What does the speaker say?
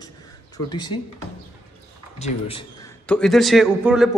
छोटी सी जी व्यूअर्स। तो इधर से ऊपर वाले।